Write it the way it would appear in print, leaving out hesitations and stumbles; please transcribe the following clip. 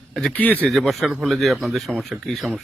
আচ্ছা, কি হয়েছে যে বর্ষার ফলে যে আপনাদের সমস্যা, কি সমস্যা?